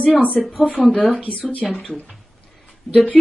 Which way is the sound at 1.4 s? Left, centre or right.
Left.